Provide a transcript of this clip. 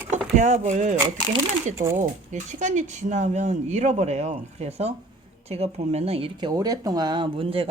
흙 배합을 어떻게 했는지도 시간이 지나면 잃어버려요. 그래서 제가 보면은 이렇게 오랫동안 문제가